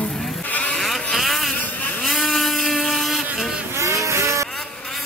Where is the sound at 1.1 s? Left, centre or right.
Centre.